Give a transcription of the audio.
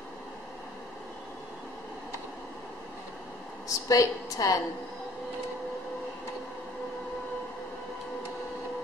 Spade 10.